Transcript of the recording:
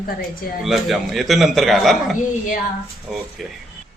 करायचे आहे. गुलाबजाम येतोय नंतर खायला ना. ये या. ओके.